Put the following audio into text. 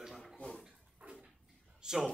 Unquote. So